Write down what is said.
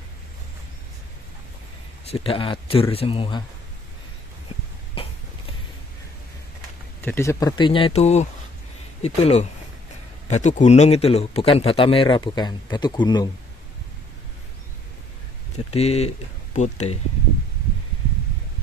Sudah ajur semua. Jadi sepertinya itu loh, batu gunung itu loh, bukan bata merah, bukan, batu gunung. Jadi putih.